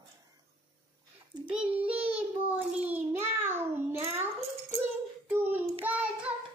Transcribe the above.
बिल्ली बोली म्याऊं म्याऊं, टून टून कर।